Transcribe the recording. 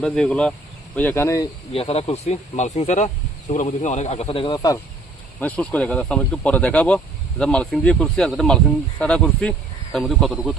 আমরা যেগুলো ওই এখানে ইয়ে ছাড়া করছি, মালচিং ছাড়া, সেগুলোর মধ্যে অনেক আগাছা দেখা যাচ্ছে আর মানে শুষ্ক দেখা যাচ্ছে। আমরা একটু পরে দেখাবো যেটা মালচিং দিয়ে করছি আর যেটা মালচিং ছাড়া করছি তার মধ্যে কতটুকু।